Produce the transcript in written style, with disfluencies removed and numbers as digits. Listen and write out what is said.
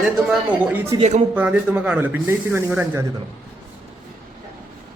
എത്തുമ്പോ ഈ ചിരിയൊക്കെ 30-ാം തീയതി എത്തുമ്പോ കാണൂല. പിന്നെ ഈ ചിരി വേണമെങ്കിൽ ഒരു 5-ാം തീയതി എത്തണം.